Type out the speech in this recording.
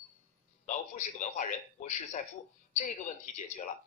老夫是个文化人，我是赛夫，这个问题解决了。